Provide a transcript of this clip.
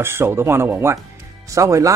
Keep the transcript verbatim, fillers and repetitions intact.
手的话呢往外稍微拉。